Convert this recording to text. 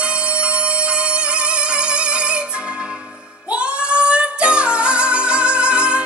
Or die.